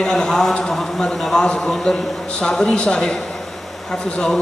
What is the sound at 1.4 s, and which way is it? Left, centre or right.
Speech, left.